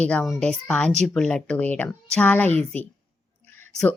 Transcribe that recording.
ఉండే స్పాంజీ పుల్లట్టు వేయడం చాలా ఈజీ. సో